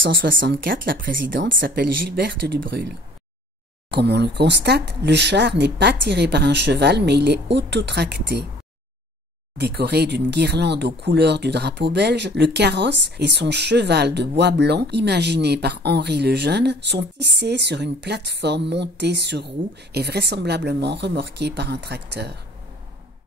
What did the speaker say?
1964, la présidente s'appelle Gilberte Dubrulle. Comme on le constate, le char n'est pas tiré par un cheval mais il est autotracté. Décoré d'une guirlande aux couleurs du drapeau belge, le carrosse et son cheval de bois blanc, imaginé par Henri Lejeune, sont hissés sur une plateforme montée sur roues et vraisemblablement remorquée par un tracteur.